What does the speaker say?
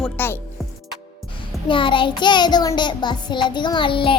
മുട്ടായി. ഞായറാഴ്ച ആയതുകൊണ്ട് ബസ്സിലധികം ആളില്ല.